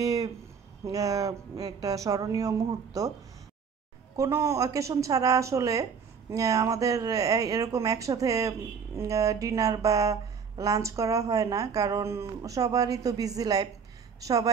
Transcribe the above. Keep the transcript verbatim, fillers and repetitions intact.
একটা স্মরণীয় মুহূর্ত। কোনো অকেশন ছাড়া আসলে আমাদের এরকম একসাথে ডিনার বা লাঞ্চ করা হয় না, কারণ সবারই তো বিজি লাইফ, সবাই।